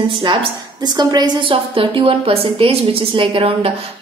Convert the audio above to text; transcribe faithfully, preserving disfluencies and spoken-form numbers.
Labs. This comprises of thirty-one percentage, which is like around